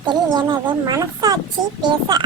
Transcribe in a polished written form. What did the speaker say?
எனது மனசாட்சி பேச.